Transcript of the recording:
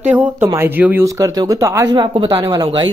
हो तो माई जियो भी यूज करते होगे। तो आज मैं आपको बताने वाला हूँ गाइस।